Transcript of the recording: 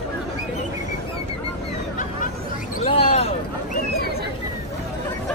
Hello.